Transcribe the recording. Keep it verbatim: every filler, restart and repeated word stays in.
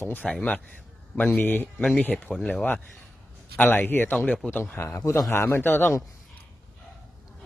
สงสัยมาก มันมีมันมีเหตุผลเลยว่า อะไรที่จะต้องเลือกผู้ต้องหา ผู้ต้องหามันต้องต้อง